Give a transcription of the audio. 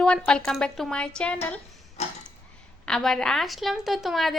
Welcome back to my channel. আবার আসলাম তো তোমাদের।